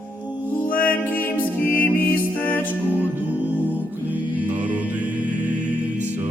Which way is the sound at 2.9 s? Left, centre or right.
Right.